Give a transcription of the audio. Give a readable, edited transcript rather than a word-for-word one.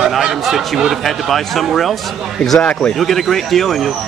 On items that you would have had to buy somewhere else. Exactly. You'll get a great deal and you'll